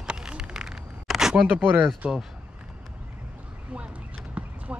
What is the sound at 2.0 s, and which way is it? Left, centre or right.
Speech, right.